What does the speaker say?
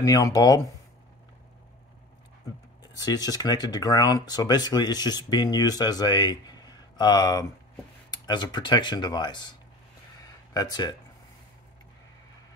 Neon bulb. See, it's just connected to ground. So basically, it's just being used as a protection device. That's it.